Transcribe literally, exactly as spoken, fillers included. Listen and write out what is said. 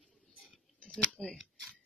Entonces, pues,